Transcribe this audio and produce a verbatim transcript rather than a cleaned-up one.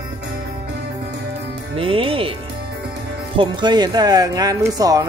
นี่ ผมเคยเห็นแต่งานมือสอง